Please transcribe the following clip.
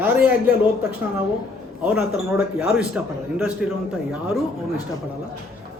ಯಾರೇ ಆಗಲಿ ಅಲ್ಲಿ ಹೋದ ತಕ್ಷಣ ನಾವು ಅವ್ರನ್ನ ಆ ಥರ ನೋಡೋಕ್ಕೆ ಯಾರೂ ಇಷ್ಟಪಡಲ್ಲ. ಇಂಡಸ್ಟ್ರಿ ಇರುವಂಥ ಯಾರೂ ಅವ್ರನ್ನ ಇಷ್ಟಪಡಲ್ಲ.